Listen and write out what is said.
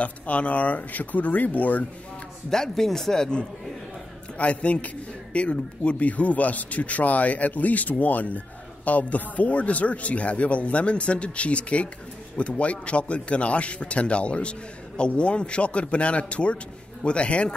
Left on our charcuterie board. That being said, I think it would behoove us to try at least one of the four desserts you have. You have a lemon-scented cheesecake with white chocolate ganache for $10, a warm chocolate banana torte with a